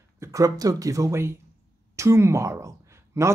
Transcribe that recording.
The crypto giveaway tomorrow. Not